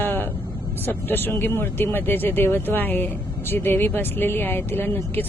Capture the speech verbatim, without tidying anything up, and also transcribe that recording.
सप्तशृंगी मूर्तीमध्ये जे देवत्व आहे, जी देवी बसलेली आहे, तिला नक्कीच.